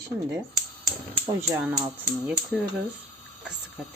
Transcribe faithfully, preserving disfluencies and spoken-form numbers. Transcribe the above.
Şimdi ocağın altını yakıyoruz. Kısık ateş.